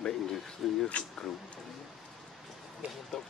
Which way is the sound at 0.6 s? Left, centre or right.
Centre.